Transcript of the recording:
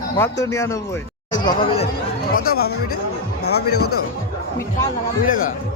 মাত্র 99। ভাপা পিঠে কত? ভাপা পিঠে, ভাপা পিঠে কত? 20 টাকা।